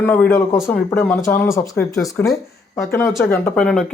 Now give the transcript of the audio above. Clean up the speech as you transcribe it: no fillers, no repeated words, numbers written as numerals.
ఎన్నో వీడియోల కోసం ఇప్పుడే మన ఛానల్ సబ్స్క్రైబ్ చేసుకుని పక్కనే వచ్చే గంట పైన నొక్కి.